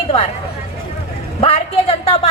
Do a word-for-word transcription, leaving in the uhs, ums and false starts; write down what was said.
उमेदवार भारतीय जनता.